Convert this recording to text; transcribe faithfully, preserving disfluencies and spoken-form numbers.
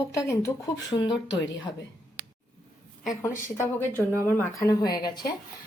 ভোগটা কিন্তু খুব সুন্দর তৈরি হবে। এখন সীতাভোগের জন্য আমার মাখানো হয়ে গেছে।